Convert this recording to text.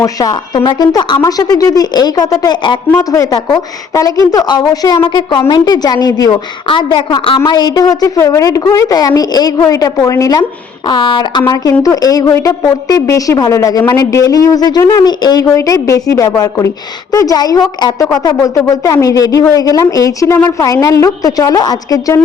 সমস্যা। তোমরা কিন্তু আমার সাথে যদি এই কথাটা একমত হয়ে থাকো, তাহলে কিন্তু অবশ্যই আমাকে কমেন্টে জানিয়ে দিও। আর দেখো, আমার এইটা হচ্ছে ফেভারিট ঘড়ি, তাই আমি এই ঘড়িটা পরে নিলাম। আর আমার কিন্তু এই ঘড়িটা পরতে বেশি ভালো লাগে, মানে ডেলি ইউজের জন্য আমি এই ঘড়িটাই বেশি ব্যবহার করি। তো যাই হোক, এত কথা বলতে বলতে আমি রেডি হয়ে গেলাম। এই ছিল আমার ফাইনাল লুক। তো চলো আজকের জন্য।